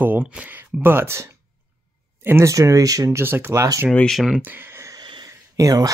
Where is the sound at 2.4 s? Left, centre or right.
Right.